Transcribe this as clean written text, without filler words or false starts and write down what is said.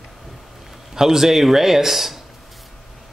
Jose Reyes.